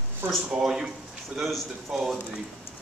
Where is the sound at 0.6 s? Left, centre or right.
Centre.